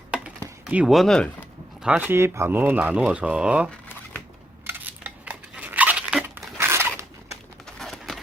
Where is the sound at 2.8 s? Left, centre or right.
Right.